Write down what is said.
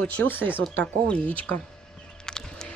Получился из вот такого яичка.